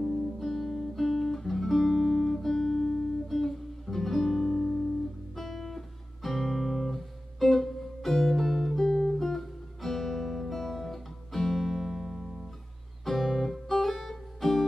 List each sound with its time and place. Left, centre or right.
0.0 s music: left
0.4 s guitar: centre
5.3 s music: centre